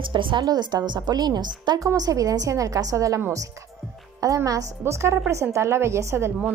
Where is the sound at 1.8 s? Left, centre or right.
Right.